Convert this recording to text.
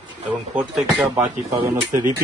এবং প্রত্যেকটা বাটি পাবেন হচ্ছে।